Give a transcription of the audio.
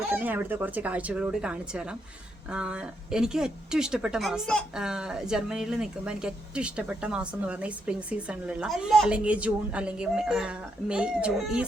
തന്നെ ഞാൻ ഇവിടുത്തെ കുറച്ച് കാഴ്ചകളോട് കാണിച്ചു തരാം. എനിക്ക് ഏറ്റവും ഇഷ്ടപ്പെട്ട മാസം, ജർമ്മനിയിൽ നിൽക്കുമ്പോൾ എനിക്ക് ഏറ്റവും ഇഷ്ടപ്പെട്ട മാസം എന്ന് പറഞ്ഞാൽ ഈ സ്പ്രിംഗ് സീസണിലുള്ള, അല്ലെങ്കിൽ ജൂൺ, അല്ലെങ്കിൽ മെയ്, ജൂൺ ഈ